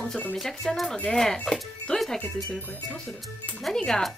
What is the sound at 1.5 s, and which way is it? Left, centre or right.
Speech, centre.